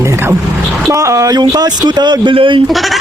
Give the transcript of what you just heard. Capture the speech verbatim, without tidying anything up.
Kaon. Maayong Pasko, tagbalay.